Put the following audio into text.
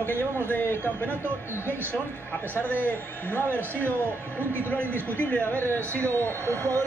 Lo que llevamos de campeonato, y Jason, a pesar de no haber sido un titular indiscutible, de haber sido un jugador